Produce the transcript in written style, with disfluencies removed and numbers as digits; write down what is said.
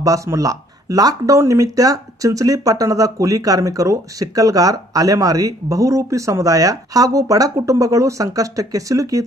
Abbas Mulla. Lockdown ನಿಮಿತ್ತ ಚಿಂಚಲಿ ಪಟ್ಟಣದ ಕೂಲಿ ಕಾರ್ಮಿಕರು, ಶಿಕ್ಕಲ್ಗಾರ್, ಅಲೆಮಾರಿ, ಬಹುರೂಪಿ ಸಮುದಾಯ ಹಾಗೂ ಬಡ ಕುಟುಂಬಗಳು ಸಂಕಷ್ಟಕ್ಕೆ ಸಿಲುಕಿ.